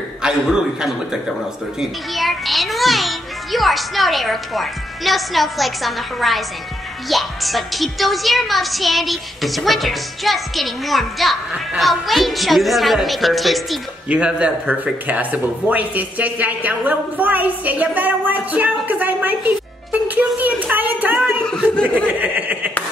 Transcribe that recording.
I literally kind of looked like that when I was 13. Here and Wayne with your snow day report. No snowflakes on the horizon yet. But keep those earmuffs handy, because winter's just getting warmed up. While Wayne shows us how to make a tasty... You have that perfect castable voice. It's just like a little voice, and you better watch out, because I might be f***ing cute the entire time.